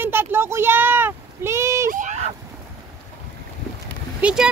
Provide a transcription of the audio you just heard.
Yung tatlo, kuya! Please! Picture.